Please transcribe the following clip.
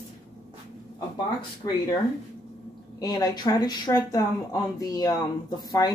A box grater, and I try to shred them on the fine.